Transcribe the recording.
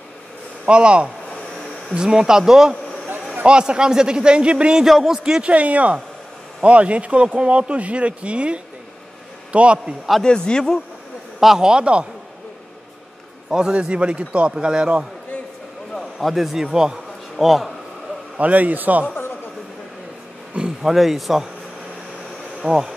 Ó lá, ó. O desmontador. Ó, essa camiseta aqui tem de brinde alguns kits aí, ó. Ó, a gente colocou um alto giro aqui. Top. Adesivo pra roda, ó. Ó os adesivos ali que top, galera, ó. Ó adesivo, ó. Ó. Olha isso, ó. Olha isso, ó. Ó.